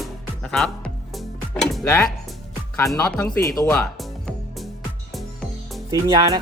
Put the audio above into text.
นะครับ และ ขันน็อตทั้ง 4 ตัว ซีลยางนะ